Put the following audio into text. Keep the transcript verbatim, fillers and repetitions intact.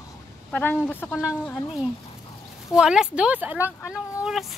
Parang gusto ko ng ano eh. Oh, alas dos. Alang, anong oras?